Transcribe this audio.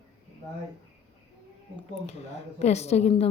পেঁয়াজটা কিন্তু।